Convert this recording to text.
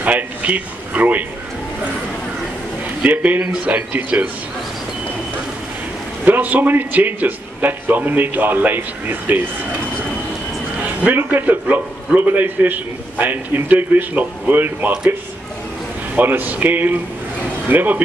And keep growing. Dear parents and teachers, there are so many changes that dominate our lives these days. We look at the globalization and integration of world markets on a scale never